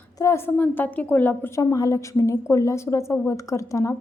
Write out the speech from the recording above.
तर असं म्हणतात की कोल्हापूरच्या महालक्ष्मीने कोल्हासुराचा वध करताना.